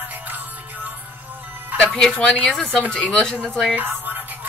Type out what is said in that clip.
That PH1 uses so much English in his lyrics.